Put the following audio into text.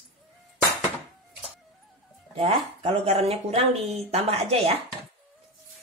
Udah, kalau garamnya kurang ditambah aja ya.